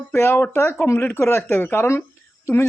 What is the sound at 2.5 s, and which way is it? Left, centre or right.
Speech, left.